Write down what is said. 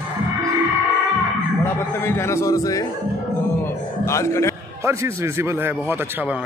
बड़ा बदतमीज डायनासोर है ये। तो आज कटे हर चीज़ विजिबल है, बहुत अच्छा बना।